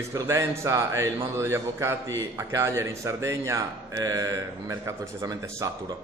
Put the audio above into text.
Giurisprudenza e il mondo degli avvocati a Cagliari, in Sardegna, è un mercato decisamente saturo.